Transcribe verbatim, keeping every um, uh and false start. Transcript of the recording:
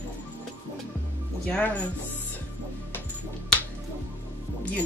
Yes. You